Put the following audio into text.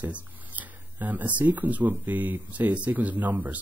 A sequence would be, say, a sequence of numbers.